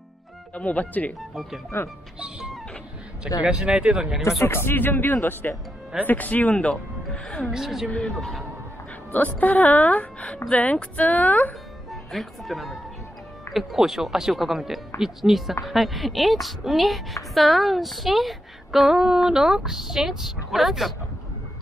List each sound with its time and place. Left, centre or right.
0.6 s speech: left
1.7 s speech: left
2.1 s music: centre
3.4 s speech: centre
4.4 s speech: left
6.5 s speech: centre
7.5 s a woman's voice: centre
9.1 s speech: left
11.9 s a woman's voice: centre